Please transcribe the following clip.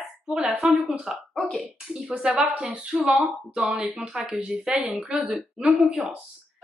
pour la fin du contrat. Ok. Il faut savoir qu'il y a souvent, dans les contrats que j'ai faits, il y a une clause de non-concurrence.